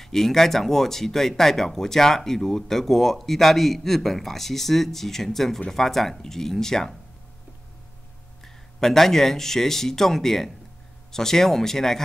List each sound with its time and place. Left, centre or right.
0.0 s speech: centre
8.7 s speech: centre